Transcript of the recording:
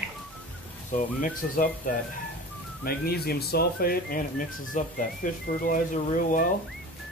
So it mixes up that magnesium sulfate and it mixes up that fish fertilizer real well.